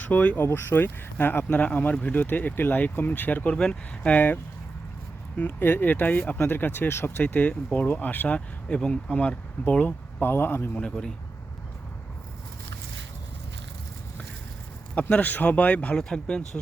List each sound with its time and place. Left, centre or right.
0.0 s speech: left
0.3 s speech: left; by 4.2 s centre
5.4 s speech: left
6.4 s speech: left
7.3 s speech: left
8.7 s speech: centre
10.2 s speech: left
10.8 s speech: centre
15.1 s speech: left
16.0 s speech: centre